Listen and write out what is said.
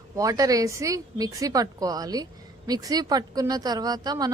Water వేసి mixie పట్టుకోవాలి. Mixie పట్టుకున్న తర్వాత మనం